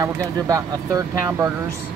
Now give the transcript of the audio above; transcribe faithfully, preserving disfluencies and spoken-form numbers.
Now we're gonna do about a third pound burgers.